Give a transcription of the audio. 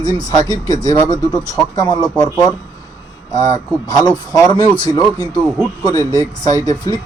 তানজিম সাকিবকে যেভাবে দুটো ছক্কা মারলো পরপর, খুব ভালো ফর্মেও ছিল, কিন্তু হুট করে লেগ সাইডে ফ্লিক।